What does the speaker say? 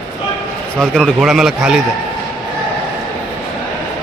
So ಅದಕ್ಕೆ ನೋಡಿ, ಗೋಡಾಮೆಲ್ಲ ಖಾಲಿ ಇದೆ.